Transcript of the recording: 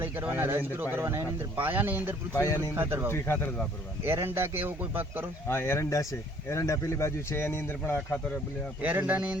કરવાના, એની અંદર રાજગરો કરવાના, એની અંદર પાયાની અંદર પૃથ્વી પાયાની અંદર ખાતર વાવો. પૃથ્વી ખાતર જ વાપરવાનું. એરંડા કે એવો કોઈ પાક કરો? હા, એરંડા છે. એરંડા પેલી બાજુ છે, એની અંદર પણ આ ખાતર એરંડાની.